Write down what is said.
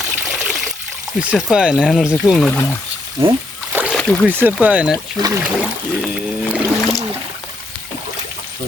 কুইসে পায় না, এখন হচ্ছে কম না। হ্যাঁ। কুইসে পায় না।